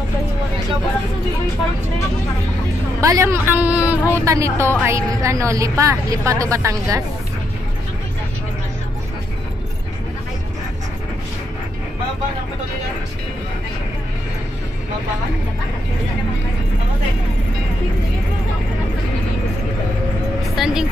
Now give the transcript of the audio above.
Bale, ang ruta nito ay ano, Lipa to Batangas. Standing.